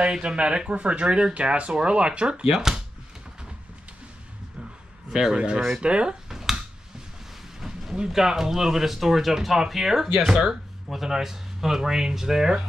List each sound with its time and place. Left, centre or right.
0.0 s speech: right
5.1 s speech: centre
5.8 s speech: right
6.2 s finger snapping: centre
7.9 s speech: centre